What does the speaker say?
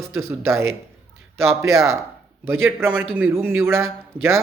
स्वस्तसुद्धा आहेत. तर आपल्या बजेटप्रमाणे तुम्ही रूम निवडा. ज्या.